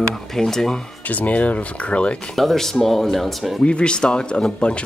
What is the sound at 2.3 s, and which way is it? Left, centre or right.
Speech, centre.